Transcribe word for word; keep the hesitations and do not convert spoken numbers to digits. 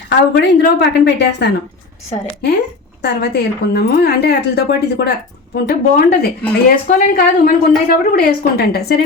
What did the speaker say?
అవి కూడా ఇందులో పక్కన పెట్టేస్తాను. సరే. ఏ తర్వాత ఏరుకుందాము. అంటే వాటితో పాటు ఇది కూడా ఉంటే బాగుంటది. వేసుకోవాలని కాదు, మనకు ఉన్నాయి కాబట్టి ఇప్పుడు వేసుకుంటాంట. సరే.